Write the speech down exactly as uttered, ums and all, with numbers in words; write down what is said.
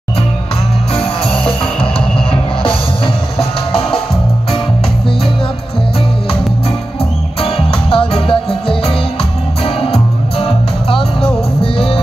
Feel up I'll be back again. I'm no fear.